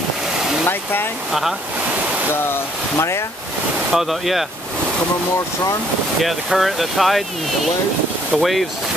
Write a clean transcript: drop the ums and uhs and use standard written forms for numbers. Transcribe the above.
Nighttime, the marea. Oh, yeah. Come more strong. Yeah, the current, the tide, and the waves. The waves.